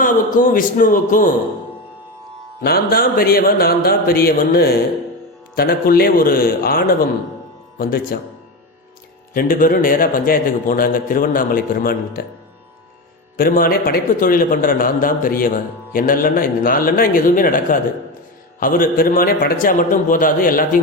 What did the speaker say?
பிரம்மாவுக்கும் விஷ்ணுவுக்கும் நான் தான் பெரியவன், நான் தான் பெரியவன்னு தனக்குள்ளே ஒரு ஆணவம் வந்துச்சான். ரெண்டு பேரும் நேராக பஞ்சாயத்துக்கு போனாங்க திருவண்ணாமலை பெருமான்கிட்ட. பெருமானே, படைப்பு தொழிலை பண்ணுற நான் தான் பெரியவன், என்ன இல்லைன்னா இந்த நான் இல்லைன்னா இங்கே எதுவுமே நடக்காது. அவர் பெருமானே படைச்சா மட்டும் போதாது, எல்லாத்தையும்